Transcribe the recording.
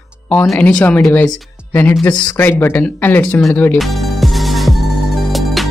on any Xiaomi device, then hit the subscribe button and let's jump into the video.